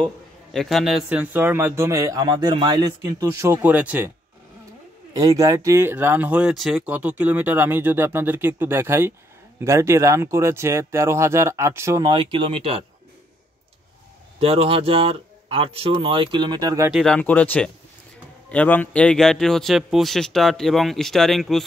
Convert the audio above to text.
এখানে সেন্সর মাধ্যমে আমাদের মাইলেজ কিন্তু শো করেছে। এই গাড়িটি রান হয়েছে কত কিলোমিটার আমি যদি আপনাদেরকে একটু দেখাই। গাড়িটি রান করেছে 13,809 কিলোমিটার। 13,809 কিলোমিটার গাড়িটি রান করেছে। এবং এই গাড়িটির হচ্ছে পুশ স্টার্ট এবং স্টিয়ারিং ক্রুজ।